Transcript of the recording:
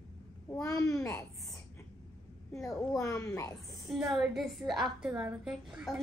Rhombus. No, rhombus. No, this is octagon, okay?